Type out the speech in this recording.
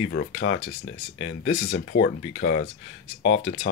Of consciousness. And this is important because it's oftentimes